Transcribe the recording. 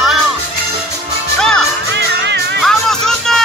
¡Vamos, Usme!